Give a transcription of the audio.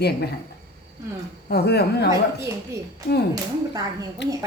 เลี้ยงไปให้ อืม เออคือมันเอา ไปเองสิ อืม มันก็ตากแห้งก็แห้ง